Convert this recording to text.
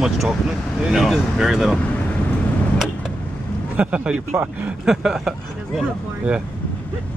Much talk, no? No, very little. You probably. Yeah.